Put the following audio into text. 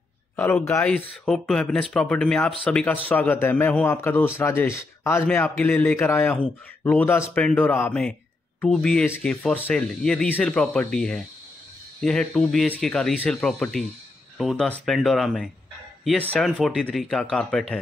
Hello guys, hope to happiness property में आप सभी का स्वागत है। मैं हूं आपका दोस्त राजेश। आज मैं आपके लिए लेकर आया हूं लोधा स्प्लेंडोरा में 2 BHK for sale. ये रीसेल प्रॉपर्टी है। ये है 2 BHK का रीसेल प्रॉपर्टी लोधा स्प्लेंडोरा में। ये 743 का कारपेट है।